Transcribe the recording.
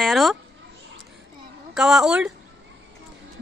तैयार हो? कौवा उड़।